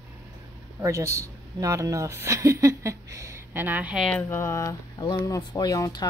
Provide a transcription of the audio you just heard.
Or just not enough. And I have aluminum foil on top.